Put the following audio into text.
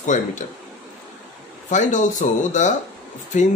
Square meter. Find also the